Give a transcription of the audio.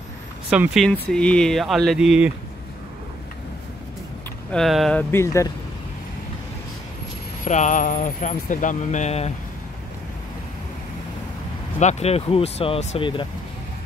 Som fins i alle de bilder fra Amsterdam med vakre hus og så videre.